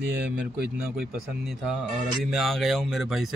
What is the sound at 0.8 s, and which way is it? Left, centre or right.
A man's voice, centre.